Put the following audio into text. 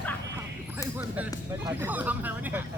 ไปหมดเลย ไม่ทัน ทำอะไรวะเนี่ย